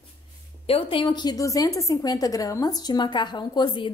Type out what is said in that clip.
Eu tenho aqui 250 gramas de macarrão cozido.